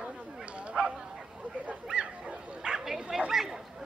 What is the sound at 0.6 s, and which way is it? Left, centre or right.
Bow-wow, right.